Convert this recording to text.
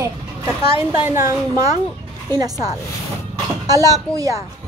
Kakain tayo ng Mang Inasal. Ala kuya.